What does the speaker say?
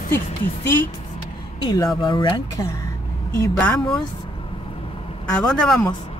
66 y la Barranca. Y vamos. ¿A dónde vamos?